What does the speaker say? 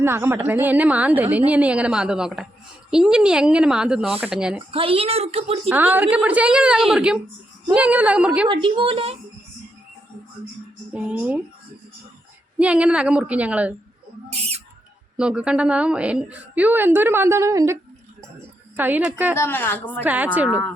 നഖം പറ്റട്ടെ. നീ എന്നെ മാന്തല്ലേ? ഇനി നീ എങ്ങനെ മാന്ത് നോക്കട്ടെ. ഇനി നീ എങ്ങനെ മാന്ത് നോക്കട്ടെ ഞാൻ. കയ്യിനിറുക്കി പിടിച്ച്. ആ, ഇറുക്കി പിടിച്ച് എങ്ങനെ നഖം മുറിക്കും? നീ എങ്ങനെ നഖം മുറിക്കും? അടിപോലെ. നീ എങ്ങനെ നഖം മുറിക്കും? ഞങ്ങള് നോക്ക്, കണ്ട നഖം. അയ്യോ, എന്തൊരു മാന്താണ്! എന്റെ കയ്യിലൊക്കെ സ്ക്രാച്ചേ ഉള്ളൂ.